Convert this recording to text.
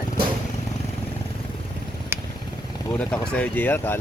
Gulat ako sa'yo, JR. Kala